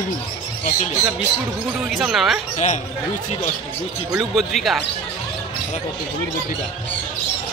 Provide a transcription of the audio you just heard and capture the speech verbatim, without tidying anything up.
Australia. সব biscuit ঘুঘু টুকু কি সব নাম? হ্যাঁ, হ্যাঁ, গুচি গুচি। হলুদ বদ্রিকা। সাদা হলুদ বদ্রিকা।